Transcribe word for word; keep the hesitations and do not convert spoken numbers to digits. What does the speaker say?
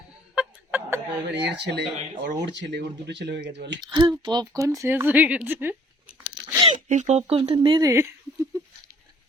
এবার এর ছেলে, আবার ওর ছেলে, ওর দুটো ছেলে হয়ে গেছে বলে। পপকর্ন শেষ হয়ে গেছে। এই পপকর্নটা নে রে।